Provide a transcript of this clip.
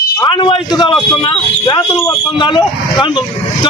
ఆనవాయితీగా వస్తున్న వేతన ఒప్పందాలు.